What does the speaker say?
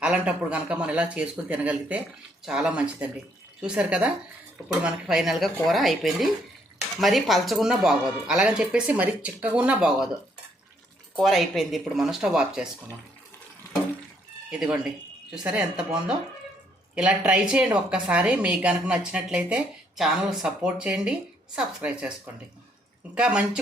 అలాంటప్పుడు కనుక మనం ఇలా చేసుకుని తినగలిగితే చాలా మంచిదండి. చూసారు కదా, ఇప్పుడు మనకి ఫైనల్గా కూర అయిపోయింది. మరీ పలచగున్నా బాగోదు, అలాగని చెప్పేసి మరీ చిక్కగున్నా బాగోదు. కూర అయిపోయింది. ఇప్పుడు మనం స్టవ్ ఆఫ్ చేసుకున్నాం. ఇదిగోండి, చూసారా ఎంత బాగుందో. ఇలా ట్రై చేయండి ఒక్కసారి. మీకు కనుక నచ్చినట్లయితే ఛానల్ సపోర్ట్ చేయండి, సబ్స్క్రైబ్ చేసుకోండి. ఇంకా మంచి.